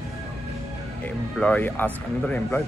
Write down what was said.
Employee ask another employee.